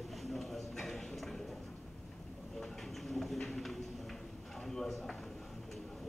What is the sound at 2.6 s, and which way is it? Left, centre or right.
Clip-clop, centre.